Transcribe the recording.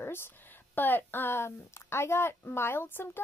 But I got mild symptoms.